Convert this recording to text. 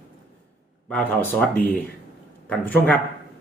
บ่าวเฒ่าสวัสดีท่านผู้ชมครับ